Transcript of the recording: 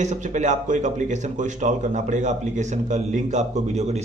सबसे पहले आपको एक एप्लीकेशन को इंस्टॉल करना पड़ेगा। एप्लीकेशन का लिंक आपको वीडियो के